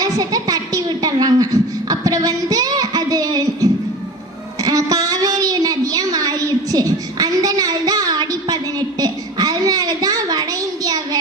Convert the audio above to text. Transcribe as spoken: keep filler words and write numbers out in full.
கலசத்தை தட்டி விட்டுறாங்க. அப்புறம் வந்து அது அஹ், காவேரி நதியாக மாறிடுச்சு. அந்த நாள் தான் ஆடி பதினெட்டு. அதனால தான் வட இந்தியாவை.